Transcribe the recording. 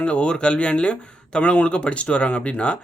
ஒவ்வொரு கல்வியாண்டுலேயும் தமிழகம் முழுக்க படிச்சுட்டு வராங்க அப்படின்னா.